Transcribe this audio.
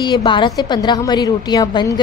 ये 12 से 15 हमारी रोटियां बन गई।